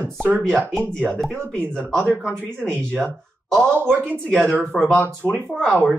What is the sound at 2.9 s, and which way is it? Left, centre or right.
Speech, centre.